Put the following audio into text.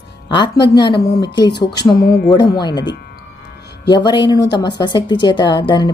ఆత్మజ్ఞానము మిక్కిలి సూక్ష్మము గూఢము అయినది. ఎవరైనను తమ స్వశక్తి చేత దానిని